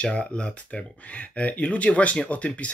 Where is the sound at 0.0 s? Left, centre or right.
Left.